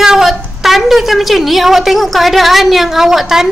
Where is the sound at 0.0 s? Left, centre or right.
Centre.